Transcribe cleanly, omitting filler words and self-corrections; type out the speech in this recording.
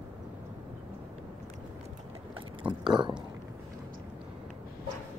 Good girl.